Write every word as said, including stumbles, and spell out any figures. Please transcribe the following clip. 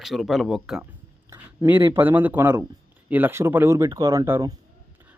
లక్ష రూపాయల బొక్క. మీరు ఈ పది మంది కొనరు. ఈ లక్ష రూపాయలు ఎవరు పెట్టుకోరంటారు?